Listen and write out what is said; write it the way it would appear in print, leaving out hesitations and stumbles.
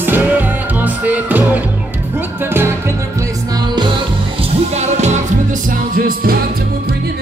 Yeah, stay put. Put them back in their place now, look. We got a box with the sound just dropped and we're bringing